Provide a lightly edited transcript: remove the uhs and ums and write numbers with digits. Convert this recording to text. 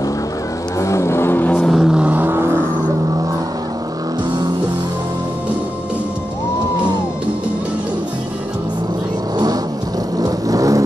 (no speech)